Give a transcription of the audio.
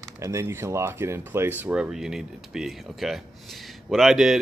and then you can lock it in place wherever you need it to be, okay? What I did